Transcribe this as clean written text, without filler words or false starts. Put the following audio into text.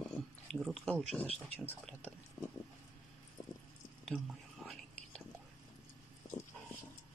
Грудка лучше зашла, чем цыплята. Да мой маленький такой.